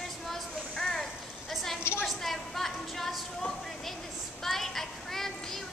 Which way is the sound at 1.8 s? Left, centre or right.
Left.